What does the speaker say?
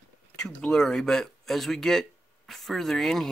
Too blurry, but as we get further in